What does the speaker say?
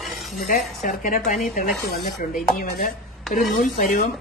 ഇവിടെ ശർക്കര പാനി തിളച്ച് വന്നിട്ടുണ്ട്. ഇനിയും അത് ഒരു നൂൽ പരുവം.